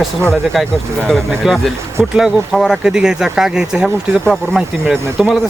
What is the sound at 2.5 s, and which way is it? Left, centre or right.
Speech, centre.